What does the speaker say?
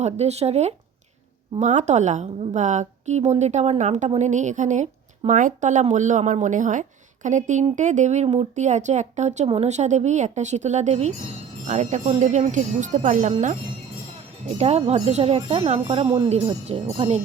ভদ্রেশ্বরের মা তলা বা কি মন্দিরটা আমার নামটা মনে নেই, এখানে মায়ের তলা বললো আমার মনে হয়। এখানে তিনটে দেবীর মূর্তি আছে, একটা হচ্ছে মনসা দেবী, একটা শীতলা দেবী, আর একটা কোন দেবী আমি ঠিক বুঝতে পারলাম না। এটা ভদ্রেশ্বরের একটা নামকরা মন্দির হচ্ছে, ওখানে।